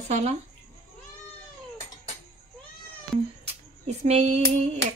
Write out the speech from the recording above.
मसाला इसमें ही।